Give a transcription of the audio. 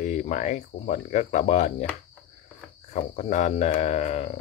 Thì máy của mình rất là bền nha, không có nên.